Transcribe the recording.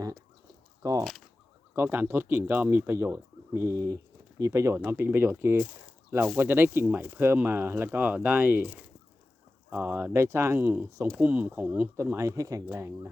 ก็การทดกิ่งก็มีประโยชน์มีประโยชน์เนาะเป็นประโยชน์คือเราก็จะได้กิ่งใหม่เพิ่มมา แล้วก็ได้สร้างทรงพุ่มของต้นไม้ให้แข็งแรงนะ